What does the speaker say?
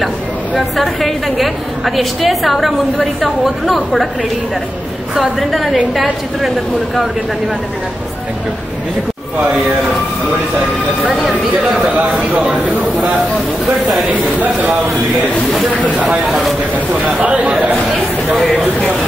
ಇವಾಗ ಸರ್ ಹೇಳ್ದಂಗೆ ಅದು ಎಷ್ಟೇ ಸಾವಿರ ಮುಂದುವರಿತಾ ಹೋದ್ರೂ ಅವ್ರು ಕೊಡಕ್ಕೆ ರೆಡಿ ಇದ್ದಾರೆ. ಸೊ ಅದರಿಂದ ನಾನು ಎಂಟೈರ್ ಚಿತ್ರರಂಗದ ಮೂಲಕ ಅವ್ರಿಗೆ ಧನ್ಯವಾದಗಳು ಅರ್ಪಿಸ್ತೀನಿ. Thank you. ಎಲ್ಲ ಕಲಾವಿದರು ಅವರೆಲ್ಲರೂ ಕೂಡ ಒಗ್ಗಟ್ಟಾಗಿ ಎಲ್ಲ ಕಲಾವಿದರಿಗೆ ಸಹಾಯ ಮಾಡುವಂಥ ಕೆಲಸವನ್ನು.